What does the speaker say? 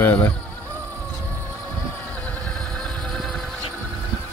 Really.